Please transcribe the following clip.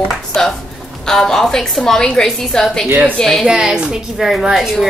Stuff. All thanks to Mommy and Gracie, so thank you again. Yes, thank you very much. We